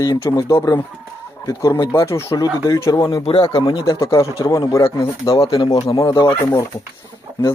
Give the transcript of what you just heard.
Їм чимось добрим підкормить. Бачив, що люди дають червоний буряк, а мені дехто каже, що червоний буряк давати не можна, можна давати моркву. Не.